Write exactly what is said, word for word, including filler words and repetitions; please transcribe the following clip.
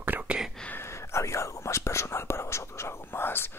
Creo que había algo más personal para vosotros, algo más.